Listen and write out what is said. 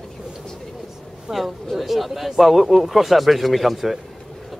Well, we'll cross that bridge when we come to it.